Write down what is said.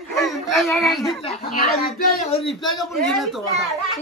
Reply पण घेणार तो आता.